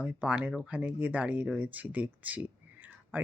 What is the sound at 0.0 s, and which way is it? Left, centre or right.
Speech, centre.